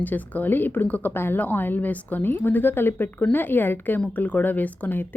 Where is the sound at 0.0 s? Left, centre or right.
Left.